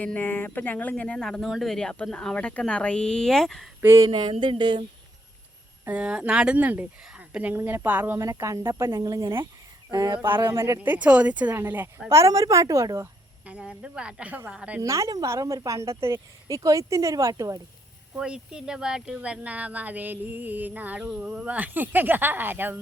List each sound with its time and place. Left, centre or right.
0.0 s speech: left; by 3.7 s centre
3.8 s speech: right
4.1 s a sound: right
5.9 s speech: centre
7.5 s speech: right
8.2 s a woman's voice: right
8.9 s speech: right
10.2 s a woman's voice: right
10.8 s a woman's voice: centre; by 13.1 s right
13.4 s speech: centre
14.8 s a woman's voice: right
16.6 s speech: right
18.2 s speech: centre; by 22.8 s right